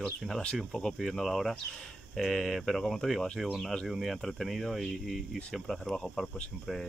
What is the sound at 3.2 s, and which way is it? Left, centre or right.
Speech, left.